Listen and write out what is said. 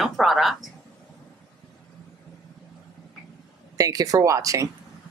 Product. Thank you for watching.